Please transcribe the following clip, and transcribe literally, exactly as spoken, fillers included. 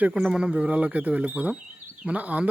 చేయకుండా మనం వివరాల్లోకి అయితే వెళ్ళిపోదాం. మన ఆంధ్ర.